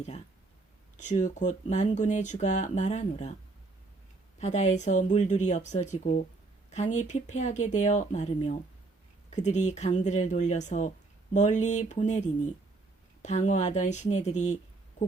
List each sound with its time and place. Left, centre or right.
0.9 s speech: left
4.4 s speech: left